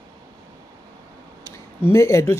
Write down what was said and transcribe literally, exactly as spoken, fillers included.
May Edochie.